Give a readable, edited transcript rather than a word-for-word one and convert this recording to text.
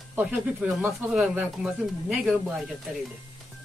Başa düşmürəm, Masazır rayon voyenkomatı nəyə görə bu hərəkətlər edir?